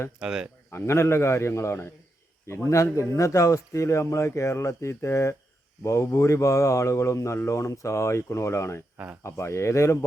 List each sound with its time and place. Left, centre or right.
0.2 s speech: centre
0.7 s a man's voice: left